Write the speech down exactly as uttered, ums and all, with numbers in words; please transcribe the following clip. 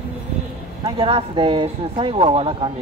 はい、じゃあラストです。最後はわらかん。